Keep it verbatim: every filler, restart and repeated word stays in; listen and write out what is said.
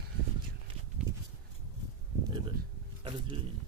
Это,